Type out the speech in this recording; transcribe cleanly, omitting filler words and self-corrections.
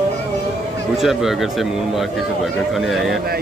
Butcher burger से moon market से burger खाने आए हैं।